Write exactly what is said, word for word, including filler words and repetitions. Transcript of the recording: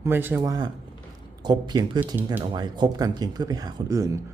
ไม่ใช่ว่า คบเพียงเพื่อทิ้งกันเอาไว้คบกันเพียงเพื่อไปหาคนอื่น